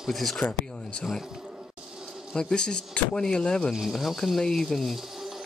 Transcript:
With his crappy iron sight. Like, this is 2011, how can they even...